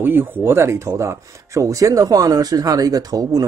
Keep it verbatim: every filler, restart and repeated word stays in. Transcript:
艺活在里头的。首先的话呢，是它的一个头部呢。